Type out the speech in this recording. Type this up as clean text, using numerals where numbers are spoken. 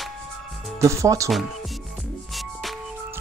The fourth one.